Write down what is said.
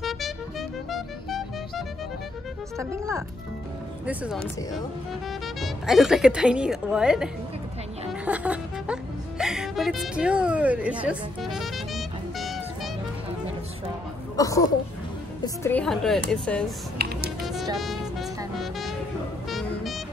Stamping lah. This is on sale. I look like a tiny what? You look like a tiny auntie. But it's cute. It's just exactly like a tiny auntie with a smaller cup and a straw. Oh, it's 300. It says. It's Japanese. It's handmade.